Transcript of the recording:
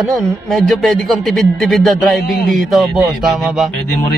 Ano, medyo pwede kang tipid-tipid na driving dito, boss. Tama ba? Pwede mo rin.